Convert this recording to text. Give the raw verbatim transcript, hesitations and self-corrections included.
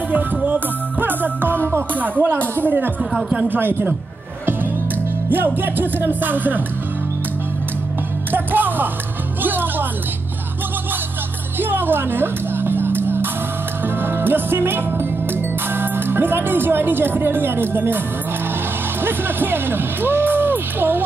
D J two over. Pull up that bomb clock. Hold on, give me the next thing I can dry it, you know. Yo, get used to them songs, you know. The Tonga. You are one. You are one, you know. You see me? Mister D J, I D J for the ladies, them, you know. Listen to here, you know. Woo!